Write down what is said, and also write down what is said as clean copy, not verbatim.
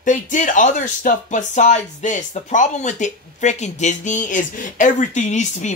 They did other stuff besides this. The problem with the freaking Disney is everything needs to be